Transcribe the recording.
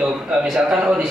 Misalkan oh di